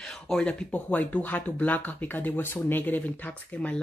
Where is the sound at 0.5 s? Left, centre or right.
Centre.